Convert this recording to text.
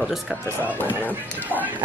I'll just cut this out. I don't know.